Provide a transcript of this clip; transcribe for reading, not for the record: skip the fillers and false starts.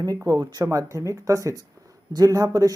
व उच्च माध्यमिक तसेच जिल्हा परिषद.